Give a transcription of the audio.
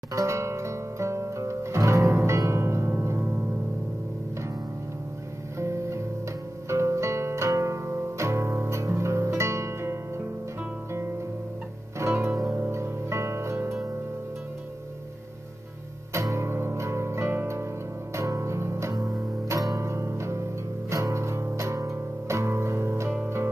(no speech)